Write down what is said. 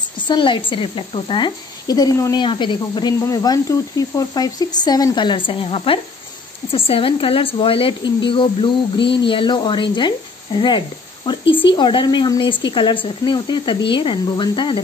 Sunlight से reflect होता है। इधर इन्होंने यहाँ पे देखो रेनबो में 1 2 3 4 5 6 7 कलर्स हैं यहाँ पर। अच्छा, 7 colours, violet, indigo, blue, green, yellow, orange and red. और इसी ऑर्डर में हमने इसके कलर्स रखने होते हैं, तभी ये रेनबो बनता है।